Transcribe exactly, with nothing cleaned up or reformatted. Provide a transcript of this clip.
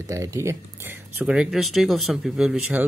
है, ठीक है। So characteristic of some people which help.